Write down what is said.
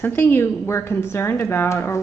Something you were concerned about or